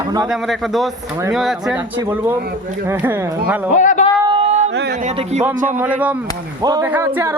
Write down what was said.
আমাদের একটা দোস্ত নিয়েও যাচ্ছেন। বলবো। ভালো। বম বম বলে বম। তো দেখা হচ্ছে আর।